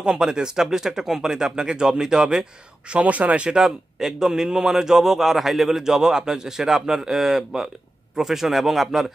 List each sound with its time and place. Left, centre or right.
0.0 s speech: centre
2.9 s speech: right
3.4 s a man's voice: centre